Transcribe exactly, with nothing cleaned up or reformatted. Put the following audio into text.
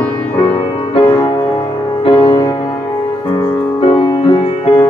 (no speech)